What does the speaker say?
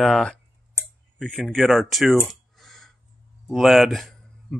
We can get our two lead